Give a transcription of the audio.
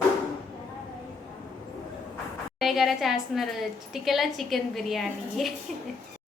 అత్తయ్య గారే చేస్తున్నారు చిటికెల చికెన్ బిర్యానీ.